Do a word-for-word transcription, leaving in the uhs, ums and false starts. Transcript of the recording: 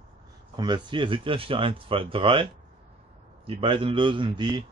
Kommen wir jetzt hier, seht ihr hier eins, zwei, drei. Die beiden lösen die.